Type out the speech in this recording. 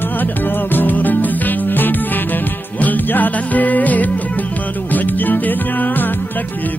Aadaa Boorantichaa. Wal jaalannee tokkummaan wajjin teenya lakkii.